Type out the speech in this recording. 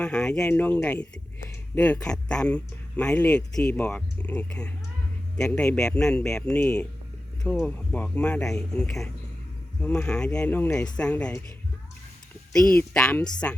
หายายน้องได้ เด้อค่ะตามหมายเลขที่บอกนี่ค่ะ อยากได้แบบนั้นแบบนี้โทรบอกมาได้นี่ค่ะ โทรมาหายายน้องได้สั่งได้ ตีตามสั่ง